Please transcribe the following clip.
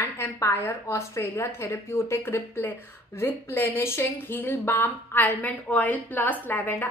Empire Australia therapeutic replenishing heal balm almond oil plus lavender.